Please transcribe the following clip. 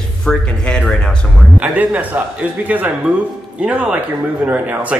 Freaking head right now somewhere. I did mess up. It was because I moved. You know how like you're moving right now? It's like